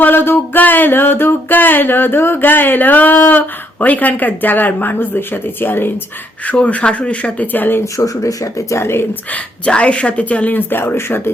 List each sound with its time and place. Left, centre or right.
0.0 s a sound: left
3.2 s a woman's voice: left
6.4 s a woman's voice: left
7.9 s speech: left
8.8 s speech: left
9.3 s a woman's voice: left